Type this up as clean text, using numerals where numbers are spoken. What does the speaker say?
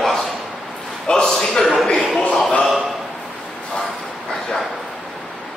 化剂。而石英的熔点有多少呢？来看一下。